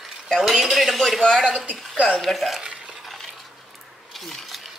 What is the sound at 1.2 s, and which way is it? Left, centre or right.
Speech, centre.